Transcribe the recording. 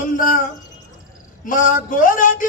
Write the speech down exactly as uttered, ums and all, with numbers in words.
మా గోరటి.